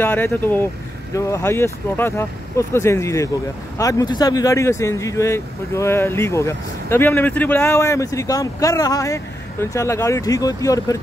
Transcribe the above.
आ रहे थे तो वो जो हाईएस्ट टोटा था उसका CNG leak हो गया। आज मुफ्ती साहब की गाड़ी का CNG जो है लीक हो गया। तभी हमने मिस्त्री बुलाया हुआ है, मिस्त्री काम कर रहा है, तो इंशाल्लाह गाड़ी ठीक होती है और फिर।